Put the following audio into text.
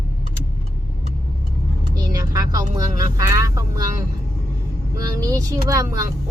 นี่นะคะ เข้าเมืองนะคะ เข้าเมือง เมืองนี้ชื่อว่าเมือง